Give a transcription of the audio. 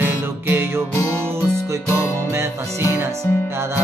Lo que yo busco y cómo me fascinas cada.